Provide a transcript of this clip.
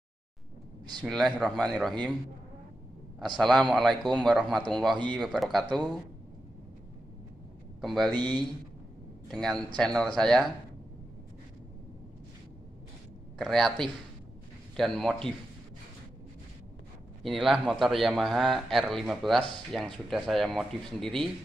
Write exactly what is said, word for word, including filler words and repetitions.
Bismillahirrahmanirrahim. Assalamualaikum warahmatullahi wabarakatuh. Kembali dengan channel saya, Kreatif dan Modif. Inilah motor Yamaha R lima belas yang sudah saya modif sendiri.